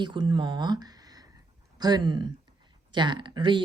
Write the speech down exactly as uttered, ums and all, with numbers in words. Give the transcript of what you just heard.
คุณหมอ เพิ่น จะรี